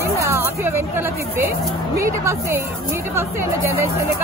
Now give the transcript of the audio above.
අපිව වෙන් කරලා තිබ්බේ. මීට පස්සේ එන ජෙනරේෂන් එක.